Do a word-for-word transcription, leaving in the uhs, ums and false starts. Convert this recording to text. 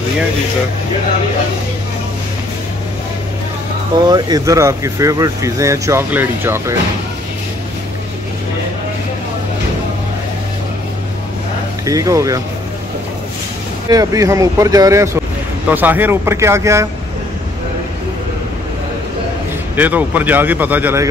जी sir. और इधर आपकी फेवरेट चीज़ें हैं, चॉकलेट ही चॉकलेट। ठीक हो गया। ये अभी हम ऊपर जा रहे हैं। तो साहिर ऊपर क्या क्या है ये तो ऊपर जाके पता चलेगा।